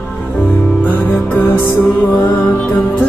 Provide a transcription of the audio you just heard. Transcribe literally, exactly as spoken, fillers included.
Adakah semua akan